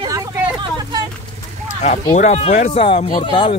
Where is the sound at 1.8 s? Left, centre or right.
Left.